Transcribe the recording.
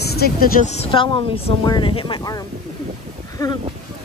Stick that just fell on me somewhere and it hit my arm.